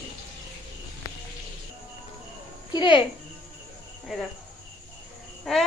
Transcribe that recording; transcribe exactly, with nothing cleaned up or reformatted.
কিরে, এই দেখ।